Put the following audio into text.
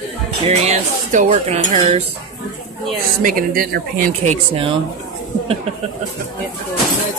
Marianne's still working on hers. Yeah. She's making a dent in her pancakes now. Yeah, cool.